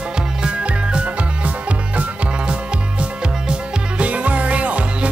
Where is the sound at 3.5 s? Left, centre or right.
Right.